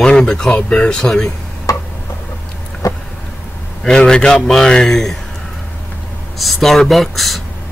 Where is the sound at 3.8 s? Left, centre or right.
Centre.